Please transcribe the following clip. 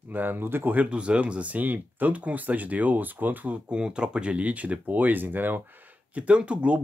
né, no decorrer dos anos, assim, tanto com o Cidade de Deus quanto com o Tropa de Elite depois, entendeu? Que tanto o Globo